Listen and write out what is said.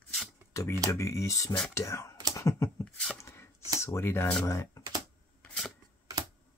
WWE SmackDown. Sweaty Dynamite.